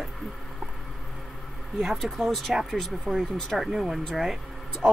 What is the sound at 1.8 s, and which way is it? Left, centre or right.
Speech, centre.